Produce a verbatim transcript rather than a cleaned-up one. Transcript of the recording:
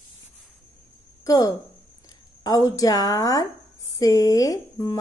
क, औजार से।